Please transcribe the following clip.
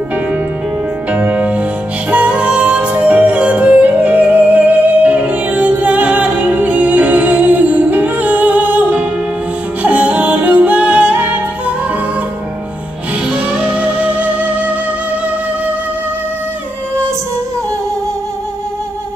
How to breathe without you? How do I